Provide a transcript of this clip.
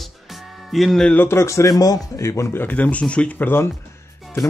Y en el otro extremo, bueno, aquí tenemos un switch, perdón. Tenemos